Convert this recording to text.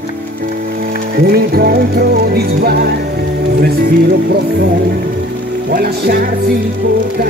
Un incontro di sguardi, un respiro profondo, puoi lasciarsi portare.